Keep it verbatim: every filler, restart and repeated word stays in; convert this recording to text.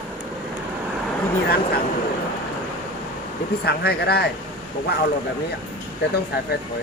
พี่มีร้านสั่งอยู่ เดี๋ยวพี่สั่งให้ก็ได้ บอกว่าเอาหลอดแบบนี้ แต่ต้องสายไฟถอย